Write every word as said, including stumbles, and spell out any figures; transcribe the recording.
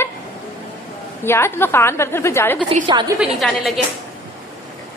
यार तुम लोग खान बर्गर पे जा रहे हो, किसी की शादी पे नहीं जाने लगे।